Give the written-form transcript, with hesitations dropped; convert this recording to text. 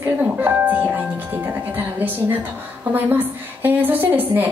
けれども、ぜひ会いに来ていただけたら嬉しいなと思います。そしてですね。